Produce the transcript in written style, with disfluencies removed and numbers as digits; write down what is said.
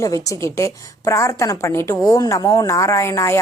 வச்சுக்கிட்டு பிரார்த்தனை பண்ணிட்டு ஓம் நமோ நாராயணாய.